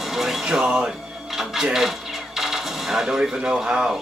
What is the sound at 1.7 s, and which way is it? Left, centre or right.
Coin, centre.